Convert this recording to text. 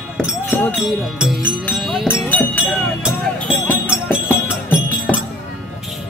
ஸ்தோத்திரம் செய்தாலே.